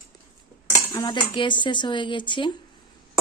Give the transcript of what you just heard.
আমাদের গ্যাস শেষ হয়ে গেছে।